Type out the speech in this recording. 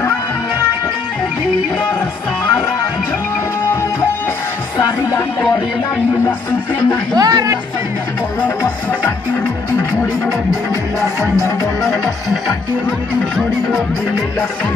भीतर सारा सारिया करेला लीला सुते नाही देला सैया पलंग पर सुता के रोटी ढोड़ी पर बेलेला सैया पलंग पर सुता के रोटी ढोड़ी पर बेलेला।